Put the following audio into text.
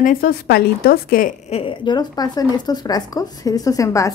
Estos palitos que yo los paso en estos frascos, en estos envases.